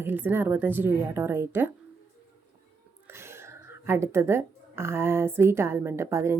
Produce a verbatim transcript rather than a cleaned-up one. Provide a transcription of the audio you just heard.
ഹിൽസിന് അറുപത്തഞ്ച് രൂപയാട്ടോ റേറ്റ്. അടുത്തത് sweet almond പതിനഞ്ച്.